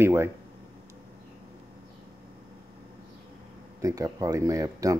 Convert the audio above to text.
Anyway, I think I probably may have dumped